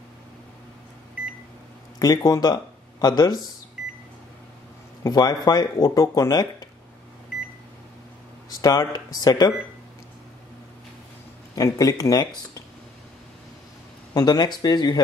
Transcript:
Click on the others, Wi-Fi AutoConnect, start setup, and click next. On the next page you have